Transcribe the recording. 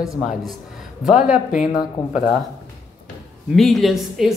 Smiles. Vale a pena comprar milhas